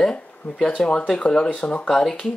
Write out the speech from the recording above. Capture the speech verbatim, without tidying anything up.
Mi piace molto, i colori sono carichi.